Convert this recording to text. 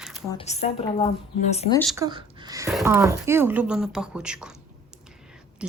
От, все брала на знижках. І улюблену пахучку.